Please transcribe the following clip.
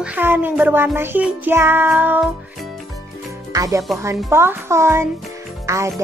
Yang berwarna hijau. Ada pohon-pohon, ada.